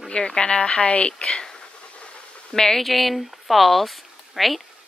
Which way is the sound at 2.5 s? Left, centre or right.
Centre.